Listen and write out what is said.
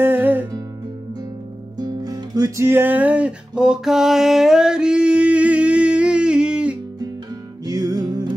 うちへお帰り。